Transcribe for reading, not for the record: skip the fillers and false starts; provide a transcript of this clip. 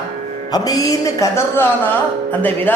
அப்படின்னு கதறானா அந்த.